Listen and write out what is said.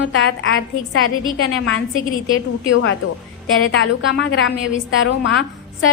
તાત આર્થિક, શારીરિક અને માનસિક રીતે તૂટ્યો હતો, ત્યારે તાલુકામાં ગ્રામ્ય વિસ્તારોમાં.